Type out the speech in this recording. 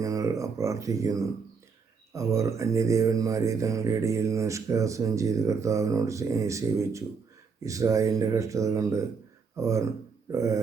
ഞങ്ങൾ പ്രാർത്ഥിക്കുന്നു. അവർ അന്യദേവന്മാരെ തങ്ങളുടെ ഇടയിൽ നിഷ്കാസനം ചെയ്ത് കർത്താവിനോട് സേവിച്ചു. ഇസ്രായേലിന്റെ കഷ്ടത കണ്ട് അവർ.